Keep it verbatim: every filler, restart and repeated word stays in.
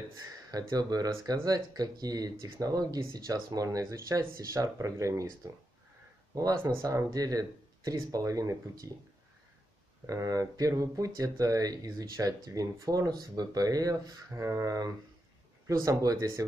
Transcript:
Хотел бы рассказать, какие технологии сейчас можно изучать C-Sharp программисту. У вас на самом деле три с половиной пути. Э, первый путь — это изучать WinForms, W P F. Э, плюсом будет, если